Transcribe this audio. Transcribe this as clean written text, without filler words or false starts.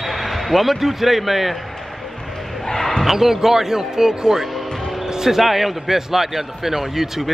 What I'm going to do today, man, I'm going to guard him full court. Since I am the best lockdown defender on YouTube.